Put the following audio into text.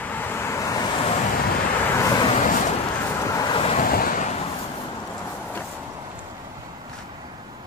(no speech)